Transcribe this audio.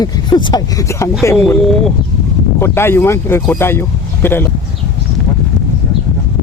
ใส่ถังเต็มหมดเลย ขดได้อยู่มั้งเออขดได้อยู่ไม่ได้หรอก